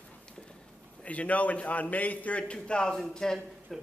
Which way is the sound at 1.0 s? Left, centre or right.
Left.